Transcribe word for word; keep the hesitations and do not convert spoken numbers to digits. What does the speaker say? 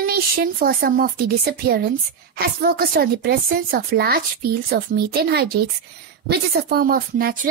Explanation for some of the disappearance has focused on the presence of large fields of methane hydrates, which is a form of natural